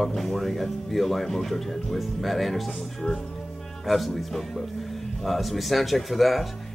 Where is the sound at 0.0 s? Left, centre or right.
Centre.